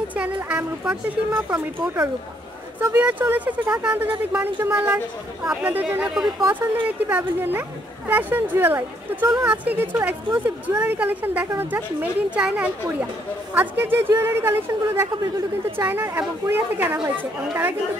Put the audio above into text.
Channel. I am Rupa Sima from Reporter Rupa. So viewer, চলে এসেছে ঢাকা আন্তর্জাতিক বাণিজ্য মেলার আপনাদের জন্য খুবই পছন্দের একটি প্যাভিলিয়নে ফ্যাশন জুয়েলারি। তো চলুন আজকে কিছু exclusive jewellery collection দেখানো যাক, made in China and Korea. আজকের যে জুয়েলারি কালেকশনগুলো দেখাবো এগুলো কিন্তু চায়নার এবং কোরিয়া থেকে আনা হয়েছে এবং তারা কিন্তু